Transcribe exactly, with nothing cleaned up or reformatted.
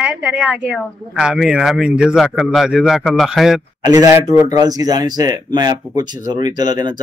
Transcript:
करे आगे और। आमीन आमीन, जज़ाकल्लाह जज़ाकल्लाह खैर। अल हिदाया टूर और ट्रैवल्स की जानिब से मैं आपको कुछ ज़रूरी इत्तला देना।